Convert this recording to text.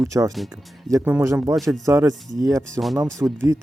Учасників. Як ми можемо бачити, зараз є всього-навсього.